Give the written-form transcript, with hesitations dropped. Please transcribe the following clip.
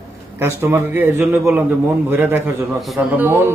কাস্টমারকে এর জন্য বললাম যে মন ভরে দেখার জন্য, অর্থাৎ আমরা মন।